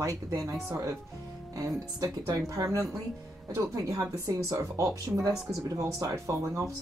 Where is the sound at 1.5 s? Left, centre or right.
Right.